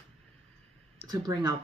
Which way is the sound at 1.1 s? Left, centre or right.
Centre.